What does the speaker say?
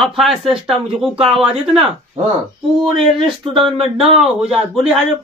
Buffet system जो करवा देत ना। हाँ। पूरे रिश्तेदार में नाव हो जात। बोले आज।